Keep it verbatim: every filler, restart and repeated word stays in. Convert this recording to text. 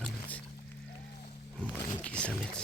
Маленький самець.